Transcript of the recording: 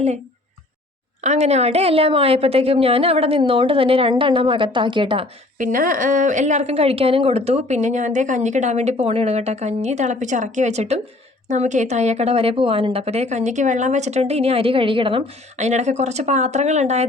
അല്ലേ? അങ്ങനെ അടയെല്ലാം ആയപ്പോഴത്തേക്കും ഞാൻ അവിടെ നിന്നുകൊണ്ട് തന്നെ രണ്ടെണ്ണം അകത്താക്കിയിട്ടാ. പിന്നെ എല്ലാവർക്കും കഴിക്കാനും കൊടുത്തു. പിന്നെ ഞാൻ ദേ കഞ്ഞിക്കിടാൻ വേണ്ടി പോണേണ് കേട്ടോ. കഞ്ഞി തിളപ്പിച്ചിറക്കി വെച്ചിട്ടും നമുക്ക് തയ്യക്കട വരെ പോകാനുണ്ട്. അപ്പോൾ ദേ കഞ്ഞിക്ക് വെള്ളം വെച്ചിട്ടുണ്ട്. ഇനി അരി കഴുകിയിടണം. അതിനിടയ്ക്ക് കുറച്ച് പാത്രങ്ങളുണ്ടായത്.